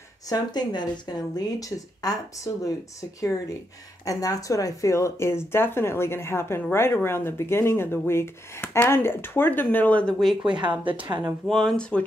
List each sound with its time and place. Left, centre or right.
0.3 s speech: left; by 10.1 s centre
10.9 s speech: right
11.4 s speech: centre